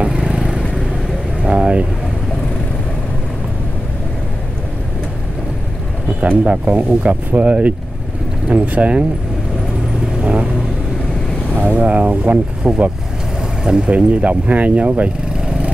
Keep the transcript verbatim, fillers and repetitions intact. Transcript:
Rồi cảnh bà con uống cà phê, ăn sáng đó, ở quanh khu vực bệnh viện Nhi Đồng hai nha quý vị.